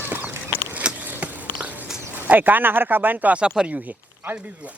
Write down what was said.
એ કાના હરખા બાંધ તો આ સફર્યું છે. હાલ બીજું.